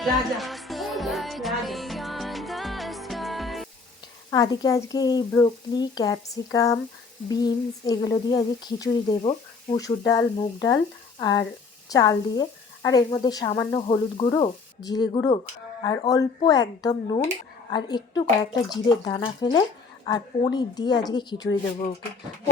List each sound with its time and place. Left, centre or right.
0.0 s music: centre
4.3 s a woman's voice: centre